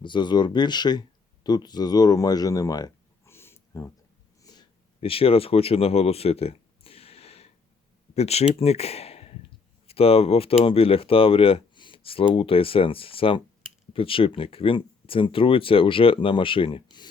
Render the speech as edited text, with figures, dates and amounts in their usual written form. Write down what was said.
Зазор більший, тут зазору майже немає. От. І ще раз хочу наголосити. Підшипник в автомобілях Таврія, Славута і Сенс. Сам підшипник, він центрується вже на машині.